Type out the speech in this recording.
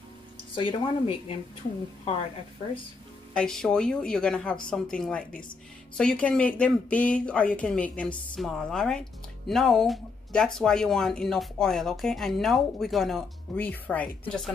So you don't want to make them too hard at first. I show you, you're gonna have something like this. So you can make them big or you can make them small, all right? Now, that's why you want enough oil, okay? And now we're gonna refry it. I'm just gonna